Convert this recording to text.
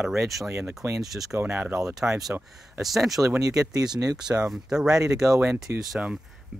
Originally, and the queen's just going at it all the time. So essentially, when you get these nucs, they're ready to go into some